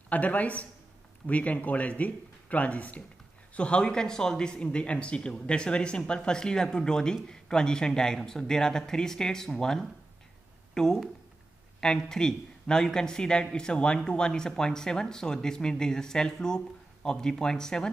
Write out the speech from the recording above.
Otherwise, we can call as the transit state. So how you can solve this in the MCQ? That's a very simple. Firstly, you have to draw the transition diagram. So there are the three states, 1, 2 and 3. Now you can see that it's a 1 to 1 is a 0.7. So this means there is a self loop of the 0.7.